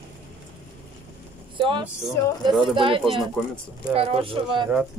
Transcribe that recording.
Все, Ну, все. До Рады были свидания. познакомиться. Да, тоже очень рад.